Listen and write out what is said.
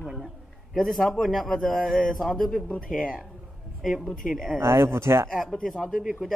搿是上半日，勿是上头边补贴，还有补贴嘞。 哎，有补贴。 哎，补贴上头边国家。